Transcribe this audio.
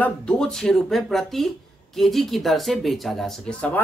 26 रुपए प्रति केजी की दर से बेचा जा सके। सवाल।